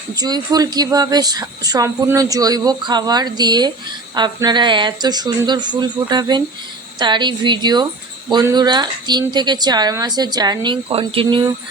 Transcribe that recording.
জুঁই ফুল কীভাবে সম্পূর্ণ জৈব খাবার দিয়ে আপনারা এত সুন্দর ফুল ফোটাবেন তারই ভিডিও। বন্ধুরা, 3 থেকে 4 মাসের জার্নি কন্টিনিউ।